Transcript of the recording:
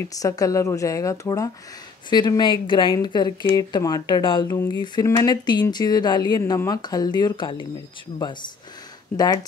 सा कलर हो जाएगा थोड़ा। फिर मैं एक ग्राइंड करके टमाटर डाल दूंगी। फिर मैंने 3 चीज़ें डाली है, नमक, हल्दी और काली मिर्च, बस दैट्स.